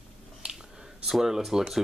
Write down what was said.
Sweater looks a little too